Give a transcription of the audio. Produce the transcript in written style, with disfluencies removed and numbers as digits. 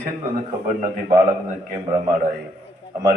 છે ને, તને ખબર નથી બાળકને કેમ રમાડાય. અમારી.